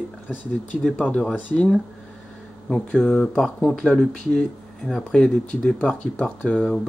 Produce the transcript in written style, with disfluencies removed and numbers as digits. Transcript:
Là, c'est des petits départs de racines. Donc par contre là le pied, et après il y a des petits départs qui partent au